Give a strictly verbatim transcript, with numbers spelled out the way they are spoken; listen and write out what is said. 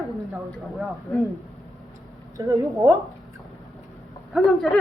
굽는다고 그러더라고요. 음. 그래서 요거 청경채를.